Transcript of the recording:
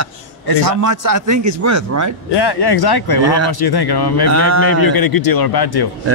It's how much I think it's worth, right? Yeah, exactly. Well, how much do you think? Maybe you'll get a good deal or a bad deal.